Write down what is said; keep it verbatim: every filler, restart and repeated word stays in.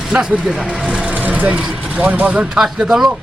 না সরিয়ে যা যাই যখন বাজান ঠাসকে ধরলো।